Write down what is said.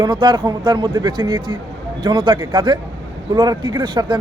জনতার ক্ষমতার মধ্যে বেছে নিয়েছি জনতাকে। কাজে কুলাউড়ার ক্রিকেটের সাথে।